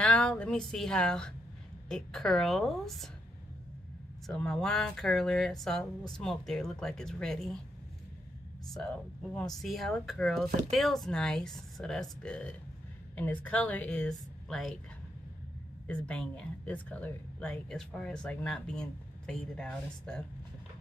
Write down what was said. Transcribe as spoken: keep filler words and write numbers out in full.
Now let me see how it curls. So my wand curler, I saw a little smoke there. It looked like it's ready. So we're gonna see how it curls. It feels nice, so that's good. And this color is like, it's banging. This color, like as far as like not being faded out and stuff.